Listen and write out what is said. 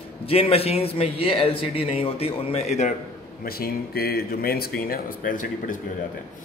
जिन machines में ये LCD नहीं होती उनमें इधर मशीन के जो मेन स्क्रीन है उस पर LCD पर डिस्प्ले हो जाते हैं।